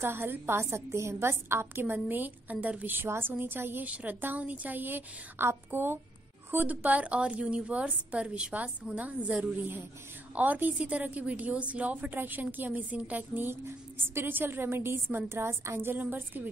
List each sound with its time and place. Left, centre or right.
0.0 s a woman's voice: right
13.5 s a woman's voice: right